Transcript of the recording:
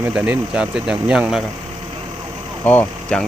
ไม่แต่นิน จามเสร็จยังนะครับ อ๋อ จัง